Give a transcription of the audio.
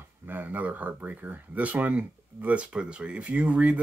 Man, another heartbreaker. This one, let's put it this way. If you read